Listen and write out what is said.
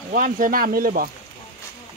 หว่านใส่น้ำนี้เลยบ่